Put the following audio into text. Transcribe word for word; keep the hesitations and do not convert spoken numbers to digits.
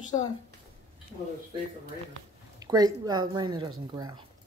So Well, there's Faith and Raina. Great, uh, Raina doesn't growl.